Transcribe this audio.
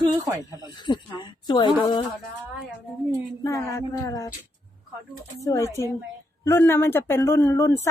คือข่อยทำ สวยเด้อ เอาได้เอาได้ น่ารักน่ารัก ขอดูอันนี้ สวยจริง หน่อยได้ไหม รุ่นนั้นมันจะเป็นรุ่น